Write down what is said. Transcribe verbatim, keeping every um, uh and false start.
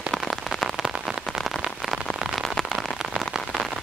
(no speech)